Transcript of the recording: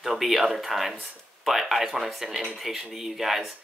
There'll be other times, but I just want to extend an invitation to you guys.